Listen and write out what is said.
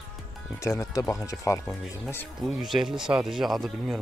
İnternette bakınca Falcon 100 MS. Bu 150 sadece adı, bilmiyorum.